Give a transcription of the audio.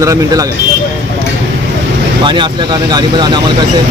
15 मिनटं लागली. पाणी असल्या कारणाने गाडीमध्ये आणि आम्हाला कसं.